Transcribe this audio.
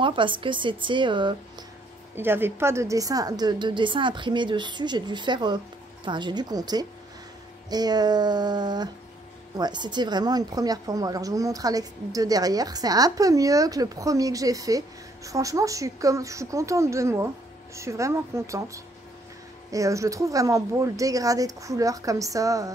Parce que c'était... il n'y avait pas de dessin imprimé dessus. J'ai dû faire... Enfin, j'ai dû compter. Et ouais, c'était vraiment une première pour moi. Alors, je vous montre de derrière. C'est un peu mieux que le premier que j'ai fait. Franchement, je suis contente de moi. Je suis vraiment contente. Et je le trouve vraiment beau, le dégradé de couleurs comme ça.